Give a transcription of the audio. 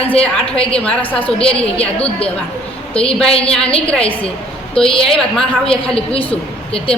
સાંજે 8 વાગે મારા સાસુ ડેરીએ ગયા દૂધ દેવા, તો એ ભાઈ ત્યાં નીકળાય છે. તો એ આવ્યા, મારા હાહુએ ખાલી પૂછ્યું કે તે.